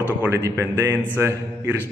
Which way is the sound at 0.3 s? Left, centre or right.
Right.